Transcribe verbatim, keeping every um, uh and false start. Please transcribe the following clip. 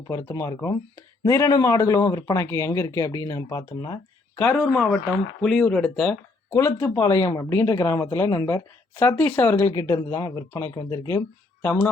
பொருத்தமாக இருக்கும். இந்த இரண்டு மாடுகளும் விற்பனைக்கு எங்கே இருக்குது அப்படின்னு நம்ம பார்த்தோம்னா, கரூர் மாவட்டம் புலியூர் அடுத்த குளத்துப்பாளையம் அப்படின்ற கிராமத்தில் நண்பர் சதீஷ் அவர்கள் கிட்ட இருந்து தான் விற்பனைக்கு வந்திருக்கு. தமிழ்நாடு.